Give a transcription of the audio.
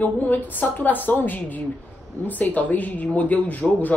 Em algum momento de saturação de não sei, talvez de modelo de jogo.